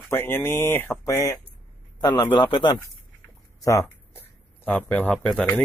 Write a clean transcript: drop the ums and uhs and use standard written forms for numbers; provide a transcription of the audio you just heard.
HP-nya nih, HP. Tan, ambil HP Tan. Sah. HP Tan. Ini.